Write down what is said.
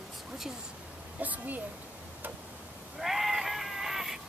Which is just weird.